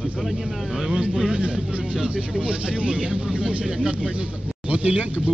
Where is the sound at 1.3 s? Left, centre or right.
Right.